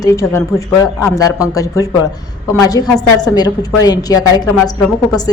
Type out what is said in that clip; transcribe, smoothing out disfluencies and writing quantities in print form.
छगन भुजबळ, आमदार पंकज भुजबळ व माजी खासदार समीर भुजबळ यांची या कार्यक्रमास प्रमुख उपस्थिती.